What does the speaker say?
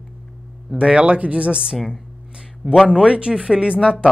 Dela que diz assim: Boa noite e Feliz Natal.